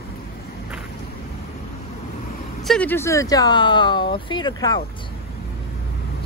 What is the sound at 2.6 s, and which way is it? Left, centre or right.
Speech, centre.